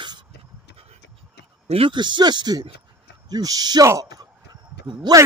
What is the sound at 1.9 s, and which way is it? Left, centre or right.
A man's voice, right.